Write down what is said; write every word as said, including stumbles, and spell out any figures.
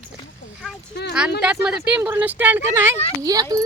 आणि त्यात मध्ये टेंभुर्णी स्टँड का नाही एक.